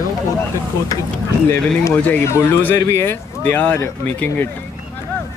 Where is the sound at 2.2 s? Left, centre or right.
Left.